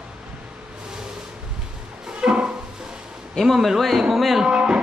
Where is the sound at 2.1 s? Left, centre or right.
Right.